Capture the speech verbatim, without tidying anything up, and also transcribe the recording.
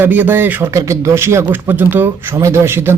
দাবি আদায়ে সরকারকে দশই আগস্ট পর্যন্ত সময় দেওয়ার সিদ্ধান্ত।